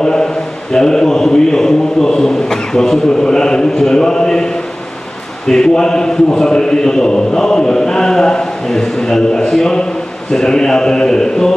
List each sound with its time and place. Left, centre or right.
0.0 s a man's voice: centre
0.7 s chant: centre
5.5 s chant: centre